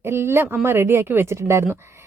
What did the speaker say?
എല്ലാം അമ്മ റെഡിയാക്കി വെച്ചിട്ടുണ്ടായിരുന്നു.